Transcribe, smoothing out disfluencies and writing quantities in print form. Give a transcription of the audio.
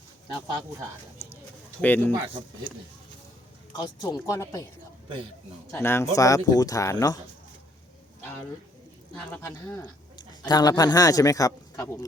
นางฟ้าภูฐานครับ เป็น บาทครับเฮ็ดนี่ เขาส่งก้อนละ8ครับ 8เนาะ ใช่ นางฟ้าภูฐานเนาะ ทางละ1,500 ทางละ1,500ใช่ไหมครับ ครับผม